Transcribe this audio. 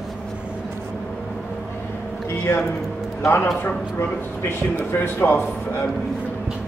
The line-out, Robert, especially in the first half,